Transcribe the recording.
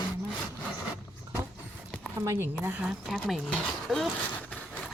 เขา ทำมาอย่างนี้นะคะ แพ็คมาอย่างนี้อึ๊บ